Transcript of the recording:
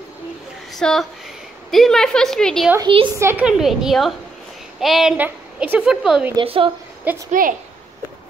So this is my first video, his second video, and it's a football video. So let's play.